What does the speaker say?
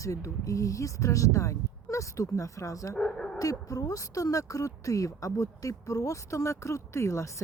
І її страждань. Наступна фраза. Ти просто накрутив або ти просто накрутила.